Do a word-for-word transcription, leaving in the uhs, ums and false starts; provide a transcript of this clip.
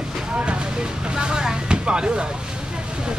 一百块来。一百六来。